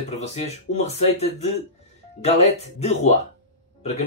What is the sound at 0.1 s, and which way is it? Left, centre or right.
Speech, centre.